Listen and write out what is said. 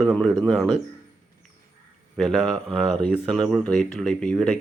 നമ്മൾ ഇടുന്നതാണ്. വില റീസണബിൾ റേറ്റിലുള്ള ഇപ്പോൾ ഈ വീടൊക്കെ.